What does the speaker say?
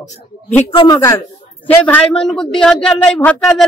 ଭିକ ମଗା। ସେ ଭାଇମାନଙ୍କୁ 2000 ନେଇ ଭତ୍ତା ଦେଲେ।